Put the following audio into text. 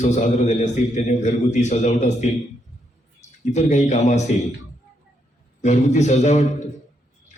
साजरे झाले असतील, त्याच्या घरगुती सजावट असतील, इतर काही कामं असतील, घरगुती सजावट.